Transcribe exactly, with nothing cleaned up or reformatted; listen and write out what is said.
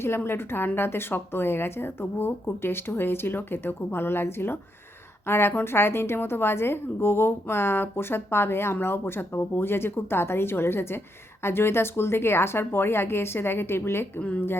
ছিলাম বলে একটু ঠান্ডাতে শক্ত হয়ে গেছে, তবুও খুব টেস্ট হয়েছিল, খেতেও খুব ভালো লাগছিল। আর এখন সাড়ে তিনটে মতো বাজে, গোগো প্রসাদ পাবে, আমরাও প্রসাদ পাবো। পৌঁছে আজকে খুব তাড়াতাড়ি চলে এসেছে। আর জয়িতা স্কুল থেকে আসার পরই আগে এসে দেখে টেবিলে।